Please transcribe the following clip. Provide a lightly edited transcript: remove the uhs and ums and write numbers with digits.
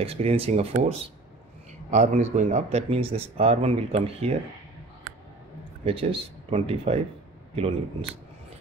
Experiencing a force, R1 is going up. That means this R1 will come here, which is 25 kilonewtons.